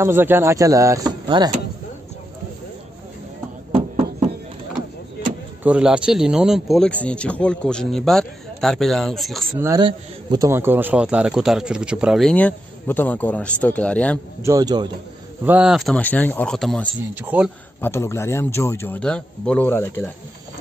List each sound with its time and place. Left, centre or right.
0.0 s speech: centre
3.7 s a sound: right
5.6 s a man's voice: centre
9.6 s a man's voice: centre
14.4 s speech: centre
15.4 s a man's voice: centre
17.7 s a man's voice: centre